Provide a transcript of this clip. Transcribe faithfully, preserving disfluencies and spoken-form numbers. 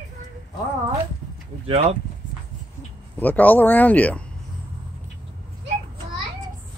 All right. Good job. Look all around you.